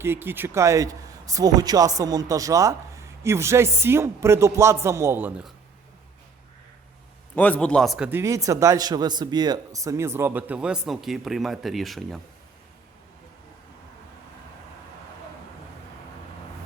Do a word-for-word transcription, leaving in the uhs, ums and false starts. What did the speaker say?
Які чекають свого часу монтажа, і вже сім предоплат замовлених. Ось, будь ласка, дивіться, далі ви собі самі зробите висновки і приймете рішення.